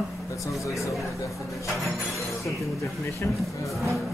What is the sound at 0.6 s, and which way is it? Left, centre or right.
Speech, left.